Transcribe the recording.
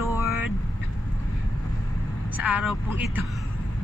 Lord sa araw pong ito.